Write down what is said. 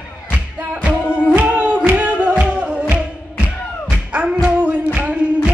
That old Rogue River, I'm going under.